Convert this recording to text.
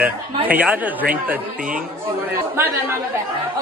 Can y'all just drink the thing? My bad, my bad.